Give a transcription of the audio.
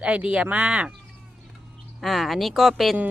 ไอเดียมาก อันนี้ก็เป็น